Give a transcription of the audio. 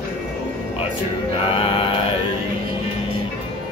Tonight.